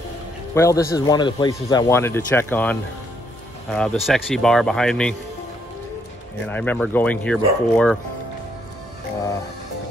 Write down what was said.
Well, this is one of the places I wanted to check on, the sexy bar behind me. And I remember going here before.